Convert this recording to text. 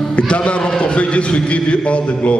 Eternal Rock of Ages, we give you all the glory.